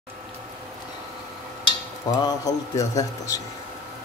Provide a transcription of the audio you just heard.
Hvað haldið að þetta sé?